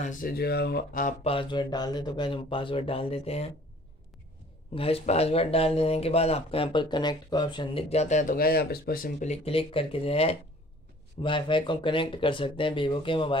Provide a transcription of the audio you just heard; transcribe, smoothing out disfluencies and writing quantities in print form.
यहाँ से जो है आप पासवर्ड डाल दें। तो गाइस हम पासवर्ड डाल देते हैं। गाइस पासवर्ड डाल देने के बाद आपको यहाँ पर कनेक्ट का ऑप्शन दिख जाता है। तो गाइस आप इस पर सिंपली क्लिक करके जो है वाईफाई को कनेक्ट कर सकते हैं वीवो के मोबाइल।